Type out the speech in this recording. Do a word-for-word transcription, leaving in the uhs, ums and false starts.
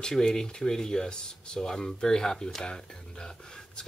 two eighty, two eighty U S. So I'm very happy with that, and uh, it's